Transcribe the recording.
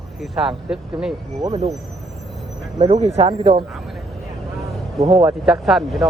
สิสร้างตึกตรงนี้ โอ้โห ไม่รู้กี่ชั้นพี่โดม บ่ฮู้ว่าสิจักชั้นพี่น้